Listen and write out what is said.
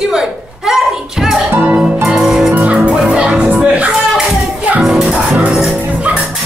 Steward, Happy What noise is this?